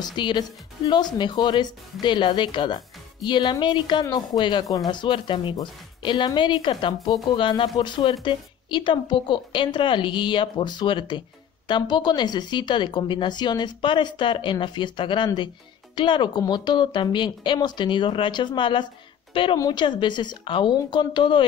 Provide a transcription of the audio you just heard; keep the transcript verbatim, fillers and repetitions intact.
Tigres los mejores de la década. Y el América no juega con la suerte, amigos. El América tampoco gana por suerte y tampoco entra a liguilla por suerte. Tampoco necesita de combinaciones para estar en la fiesta grande. Claro, como todo, también hemos tenido rachas malas, pero muchas veces aún con todo.